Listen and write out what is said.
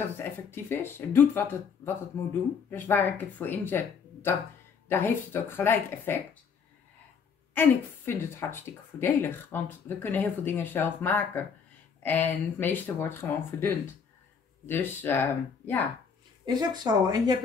Dat het effectief is. Het doet wat het moet doen. Dus waar ik het voor inzet, daar heeft het ook gelijk effect. En ik vind het hartstikke voordelig, want we kunnen heel veel dingen zelf maken. En het meeste wordt gewoon verdund. Dus ja. Is ook zo. En je hebt